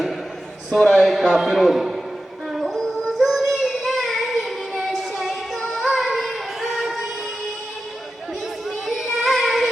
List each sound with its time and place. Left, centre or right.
0.9 s a man's voice: centre
2.5 s music: centre
3.1 s child singing: centre
5.5 s music: centre
6.0 s a sound: centre
6.7 s music: centre
8.7 s child singing: centre